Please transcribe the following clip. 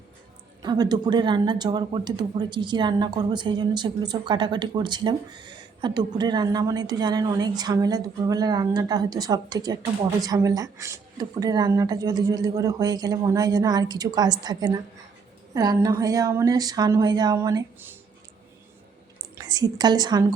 আবার দুপুরে রান্নার জোগাড় করতে দুপুরে কী কী রান্না করবো সেই জন্য সেগুলো সব কাটাকাটি করছিলাম। আর দুপুরে রান্না মানে তো জানেন অনেক ঝামেলা, দুপুরবেলা রান্নাটা হয়তো সব থেকে একটা বড় ঝামেলা। দুপুরে রান্নাটা জলদি জলদি করে হয়ে গেলে মনে হয় যেন আর কিছু কাজ থাকে না। রান্না হয়ে যাওয়া মানে স্নান হয়ে যাওয়া মানে শীতকালে স্নান।